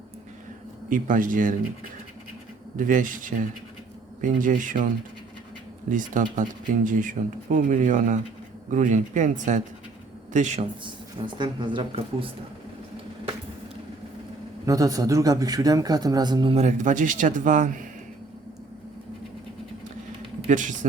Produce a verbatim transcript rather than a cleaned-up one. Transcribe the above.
I październik dwieście pięćdziesiąt, listopad pięćdziesiąt, pół miliona, grudzień pięćset, tysiąc. Następna zdrapka pusta. No to co, druga Big Siódemka, tym razem numerek dwadzieścia dwa. Pierwszy.